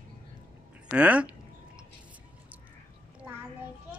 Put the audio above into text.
हैं?